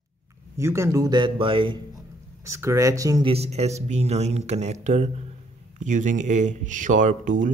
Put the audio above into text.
You can do that by scratching this SB9 connector using a sharp tool.